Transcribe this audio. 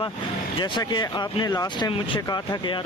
जैसा कि आपने लास्ट टाइम मुझसे कहा था कि यार।